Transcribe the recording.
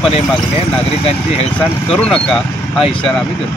मागणी आहे, नागरिकांची हेळसांड करू नका हा इशारा आम्ही देतो.